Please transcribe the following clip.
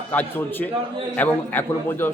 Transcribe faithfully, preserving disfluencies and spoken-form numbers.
কাজ চলছে এবং এখনো পর্যন্ত।